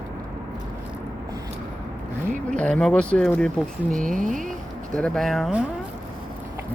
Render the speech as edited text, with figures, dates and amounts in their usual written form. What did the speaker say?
아이고, 잘 먹었어요, 우리 복순이. 기다려봐요.